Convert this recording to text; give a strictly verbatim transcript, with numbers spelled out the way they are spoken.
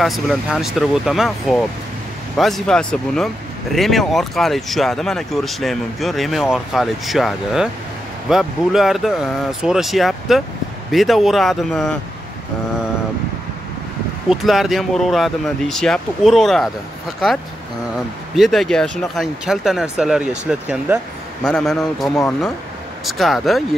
Bilan tanishtirib o'taman. Xo'p, vazifasi buni remen orqali tushadi. Mana ko'rishlar mumkin, remen orqali tushadi va bularni e, so'rashyapti, beda o'radimi, e, o'tlarni ham o'raveradimi deyishyapti. O'raveradi. Faqat e, bedaga shunaqangi kalta narsalarga ishlatganda mana mana bu tomonni chiqadi.